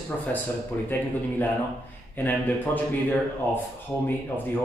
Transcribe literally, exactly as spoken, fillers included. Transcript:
Professor at Politecnico di Milano, and I'm the project leader of Homey, of the.